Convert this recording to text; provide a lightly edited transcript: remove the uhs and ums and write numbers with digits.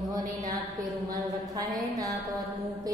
उन्होंने नाक पे रुमाल रखा है, नाक और मुंह पे।